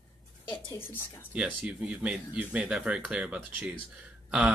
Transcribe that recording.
It tastes disgusting. Yes, you've made that very clear about the cheese.